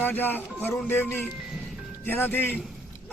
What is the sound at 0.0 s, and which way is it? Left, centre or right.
A man's voice, left.